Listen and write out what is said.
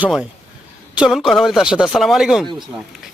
সময়। চলুন কথা বলি তার সাথে। আসসালামু আলাইকুম।